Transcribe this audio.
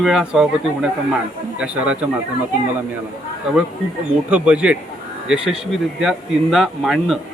वेळा सभापती होण्याचा मान या शहराच्या माध्यमातून मला मिळाला. त्यामुळे खूप मोठं बजेट यशस्वीरित्या तीनदा मांडणं.